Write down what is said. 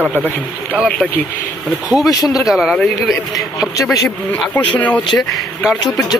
কালারটা দেখেন, কালারটা কি মানে খুবই সুন্দর কালার। আর এই সবচেয়ে বেশি আকর্ষণীয় হচ্ছে কারচুপির যে।